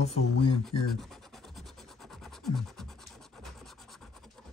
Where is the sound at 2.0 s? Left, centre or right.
Centre.